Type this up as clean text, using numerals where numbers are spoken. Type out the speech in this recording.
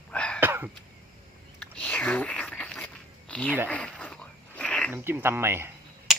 ดู นี่แหละ น้ำจิ้มตำใหม่